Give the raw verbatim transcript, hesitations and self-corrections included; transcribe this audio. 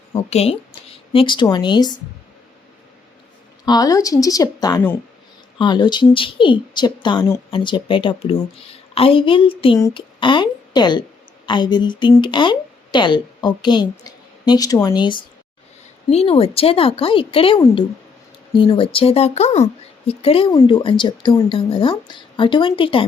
Okay, next one is ఆలోచించి చెప్తాను. ఆలోచించి చెప్తాను అని చెప్పేటప్పుడు I will think and tell. I will think and tell. Okay, next one is నేను వచ్చేదాకా ఇక్కడే ఉండు. నేను వచ్చేదాకా ఇక్కడే ఉండు అని చెప్తూ ఉంటాం కదా, అటువంటి టైం.